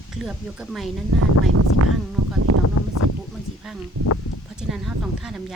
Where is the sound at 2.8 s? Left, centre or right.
Left.